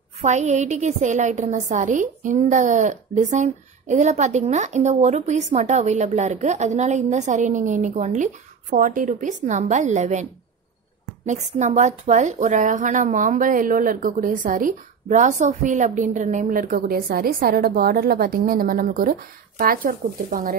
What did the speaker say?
580க்கு sale ஆகிட்டு இருந்த sorry. இந்த டிசைன் இதில் பார்த்தீங்கன்னா இந்த ஒரு பீஸ் மட்டும் அவைலபிளாக இருக்குது. அதனால இந்த சாரியை நீங்கள் இன்னைக்கு only 40 rupees. Number 11. Next number 12, ஒரு அழகான மாம்பழ எல்லோவில் இருக்கக்கூடிய சாரி. பிராசோ ஃபீல் அப்படின்ற நேமில் இருக்கக்கூடிய சாரி. சாரியோட பார்டரில் பார்த்தீங்கன்னா இந்த மாதிரி நம்மளுக்கு ஒரு பேட்ச் ஒர்க் கொடுத்துருப்பாங்க.